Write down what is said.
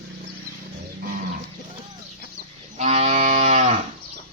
(no speech)